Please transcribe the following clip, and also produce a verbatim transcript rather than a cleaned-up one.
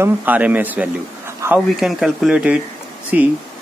R M S value. How we can calculate it? See.